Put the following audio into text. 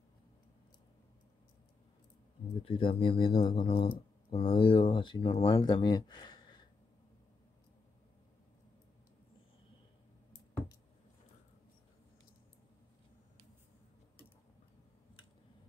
Estoy también viendo que con los dedos así normal también.